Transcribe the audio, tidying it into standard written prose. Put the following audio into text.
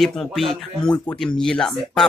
Ponpe, mouri kote m ye la, m pa.